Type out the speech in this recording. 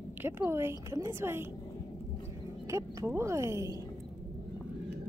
Good boy. Come this way. Good boy.